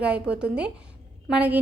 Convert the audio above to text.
అయిపోతుంది. మనకి.